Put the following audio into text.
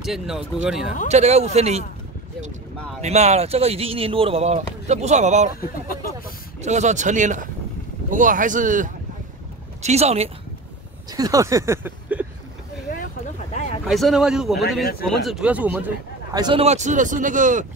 这老哥哥你呢？这大概5000年。你妈了，这个已经1年多的宝宝了，这不算宝宝了，这个算成年了，不过还是青少年。青少年。里边有好多海带呀。海参的话就是我们这边，我们这主要是我们这边海参的话吃的是那个。